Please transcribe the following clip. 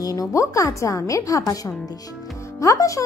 নেবো কাঁচা আমের ভাপা সন্দেশ। ভাপা।